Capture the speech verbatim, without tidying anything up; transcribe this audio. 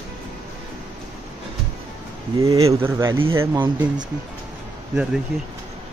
ये उधर वैली है माउंटेन्स की, इधर देखिए।